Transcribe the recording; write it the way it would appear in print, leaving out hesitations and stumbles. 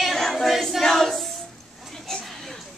Antler's nose.